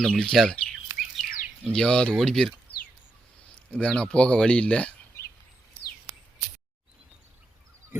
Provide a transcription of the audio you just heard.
முழிக்காத, எங்கேயாவது ஓடி போயிரு. இது ஆனால் போக வழி இல்லை.